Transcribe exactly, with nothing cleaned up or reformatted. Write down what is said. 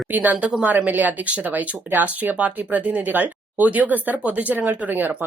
P Nandakumar M L A അധ്യക്ഷത വഹിച്ചു. രാഷ്ട്രീയ പാർട്ടി പ്രതിനിധികൾ, ഉദ്യോഗസ്ഥർ, പൊതുജനങ്ങൾ തുടങ്ങിയവർ.